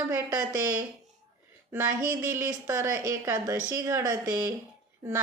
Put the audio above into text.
भेटते, नाही दिलीस तर एकादशी घडते.